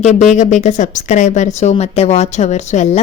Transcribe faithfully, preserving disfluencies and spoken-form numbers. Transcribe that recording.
ಬೇಗ ಬೇಗ ಸಬ್ಸ್ಕ್ರೈಬರ್ಸು ಮತ್ತು ವಾಚ್ ಅವರ್ಸು ಎಲ್ಲ.